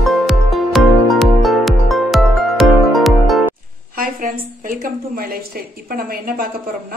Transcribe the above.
Hi friends, welcome to my lifestyle. இப்போ நம்ம என்ன பார்க்க போறோம்னா,